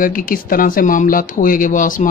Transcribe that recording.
कि किस तरह से मामला हुए वो आसमान।